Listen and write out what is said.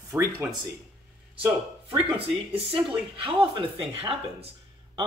Frequency. So frequency is simply how often a thing happens.